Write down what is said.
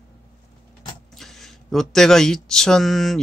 요때가 2000.